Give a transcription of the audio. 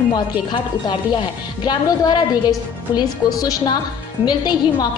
मौत के घाट उतार दिया है। ग्रामीणों द्वारा दी गई पुलिस को सूचना मिलते ही मौके।